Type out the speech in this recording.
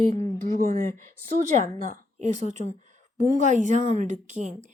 물건을 쏘지 않나. 그래서 좀 뭔가 이상함을 느낀.